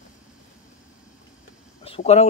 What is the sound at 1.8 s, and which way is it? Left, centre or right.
Speech, centre.